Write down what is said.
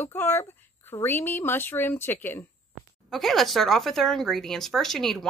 Low-carb, creamy mushroom chicken. Okay, let's start off with our ingredients. First, you need